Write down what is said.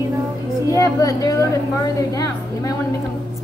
Yeah, but they're a little bit farther down. You might want to make them.